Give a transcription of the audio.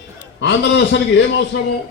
ఆంధ్ర రాష్ట్రానికి ఏం అవసరము?